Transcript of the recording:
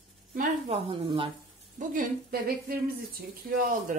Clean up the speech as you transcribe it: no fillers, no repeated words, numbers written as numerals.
Merhaba hanımlar. Bugün bebeklerimiz için kilo aldıran